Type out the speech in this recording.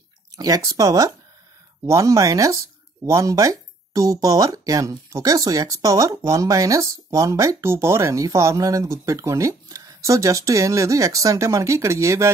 X power 1 minus 1 by 2 power n. Okay, so x power 1 minus 1 by 2 power n, ఈ formula అనేది గుర్తుపెట్టుకోండి. So just ఏం లేదు, X అంటే మనకి ఇక్కడ ఏ వాల్యూ.